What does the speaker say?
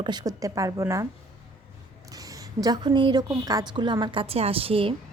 প্রকাশ করতে পারবো না। যখন এইরকম কাজগুলো আমার কাছে আসে।